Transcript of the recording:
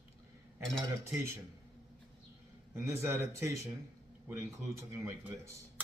An adaptation. And this adaptation would include something like this.